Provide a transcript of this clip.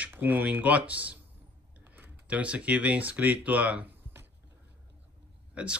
Com lingotes. Então isso aqui vem escrito a